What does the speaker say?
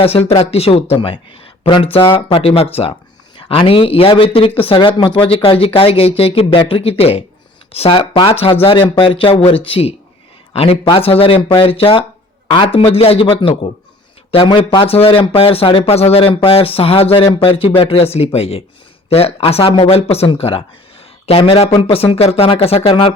असेल तर अतिशय उत्तम आहे, फ्रंटचा, पाठीमागचा. आणि या व्यतिरिक्त सगळ्यात महत्त्वाची काळजी काय घ्यायची आहे की बॅटरी किती आहे. 5000 एम्पायरच्या वरची आणि 5000 एम्पायरच्या आतमधली अजिबात नको. त्यामुळे 5000 एम्पायर, 5500 एम्पायर, 6000 एम्पायरची बॅटरी असली पाहिजे. त्या असा मोबाईल पसंत करा. कॅमेरा पण पसंत करताना कसा करणार?